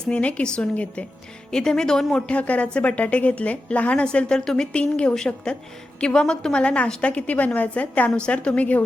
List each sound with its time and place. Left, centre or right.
0.1 s a woman's voice: left
2.3 s a woman's voice: left